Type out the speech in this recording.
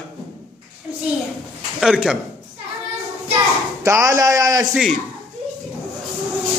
شمسية. اركب. تعال يا ياسين.